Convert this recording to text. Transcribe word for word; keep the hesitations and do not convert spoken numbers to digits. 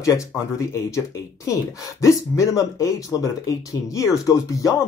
Subjects under the age of eighteen. This minimum age limit of eighteen years goes beyond